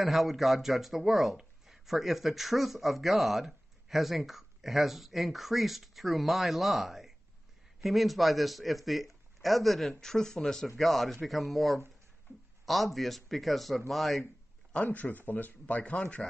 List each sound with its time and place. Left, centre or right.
0.0 s speech: centre
14.2 s a man's voice: left